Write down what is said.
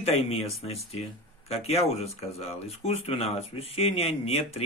Этой местности, как я уже сказал, искусственного освещения не требуется.